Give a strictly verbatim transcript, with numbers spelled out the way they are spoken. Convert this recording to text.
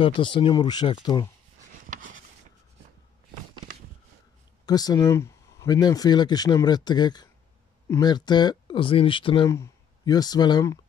Tartasz a nyomorúságtól. Köszönöm, hogy nem félek és nem rettegek, mert te, az én Istenem, jössz velem.